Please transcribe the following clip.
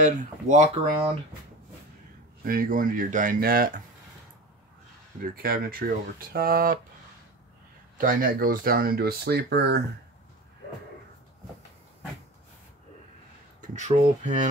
Walk around. Then you go into your dinette with your cabinetry over top. Dinette goes down into a sleeper. Control panel.